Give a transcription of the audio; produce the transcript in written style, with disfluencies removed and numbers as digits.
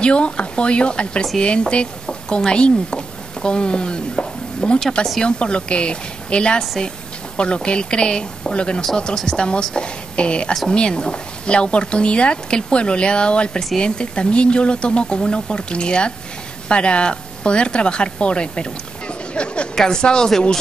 Yo apoyo al presidente con ahínco, con mucha pasión por lo que él hace, por lo que él cree, por lo que nosotros estamos asumiendo. La oportunidad que el pueblo le ha dado al presidente, también yo lo tomo como una oportunidad para poder trabajar por el Perú. Cansados de